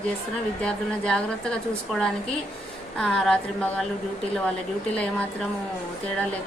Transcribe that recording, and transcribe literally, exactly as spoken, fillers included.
చేస్తున్న విద్యార్థులను జాగ్రత్తగా చూసుకోవడానికి రాత్రి మగాళ్ళు డ్యూటీలో వాళ్ళ డ్యూటీలో ఏమాత్రము తేడా లేకుండా.